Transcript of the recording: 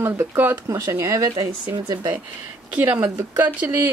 מדבקות, כמו שאני אוהבת, אני אשים את זה בקיר המדבקות שלי.